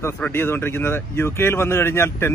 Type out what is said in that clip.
Spread ചെയ്തുകൊണ്ടിരിക്കുന്നത്. UK-യിൽ വന്നു കഴിഞ്ഞാൽ 10